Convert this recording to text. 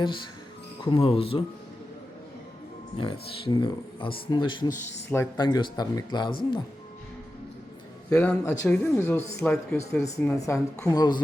Kum havuzu. Evet, şimdi aslında şunu slayttan göstermek lazım da. Ceren, açabilir miyiz o slide gösterisinden sen kum havuzunu?